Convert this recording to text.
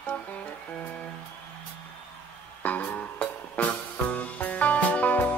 (no speech)